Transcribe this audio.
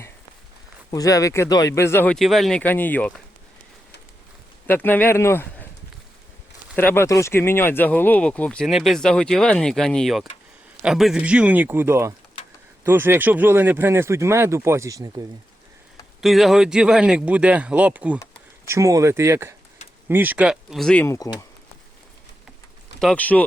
Вже викидай, без заготівельника ніяк. Так, напевно, треба трошки міняти заголовок, хлопці, не без заготівельника ніяк, а без бджіл нікуди. Тому що якщо бджоли не принесуть меду пасічникові, то й заготівельник буде лапку чмолити, як мішка взимку. Так що.